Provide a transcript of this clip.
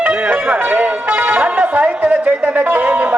ಯಜಮಾನ್ರೇ, ನನ್ನ ಸಾಹಿತ್ಯದ ಚೈತನ್ಯಕ್ಕೆ ನಿಮ್ಮ.